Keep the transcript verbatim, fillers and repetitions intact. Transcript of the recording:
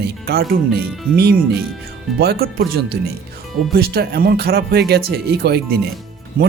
Cartoon নেই, মিম নেই, boycott পর্যন্ত নেই। অভ্যেসটা এমন খারাপ হয়ে গেছে এই কয়েকদিনে। মনে।